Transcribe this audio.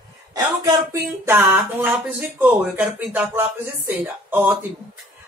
Eu não quero pintar com lápis de cor, eu quero pintar com lápis de cera. Ótimo.